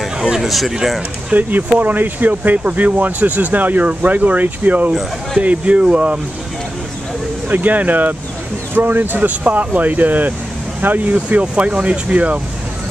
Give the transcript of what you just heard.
Holding the city down. You fought on HBO pay-per-view once. This is now your regular HBO debut. Again, thrown into the spotlight. How do you feel fighting on HBO?